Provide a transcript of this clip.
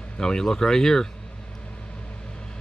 Now when you look right here,